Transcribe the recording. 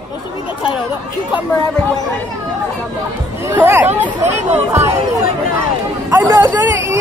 That should be the title. The cucumber everywhere. Correct. On the table, Kylie. I'm not gonna eat.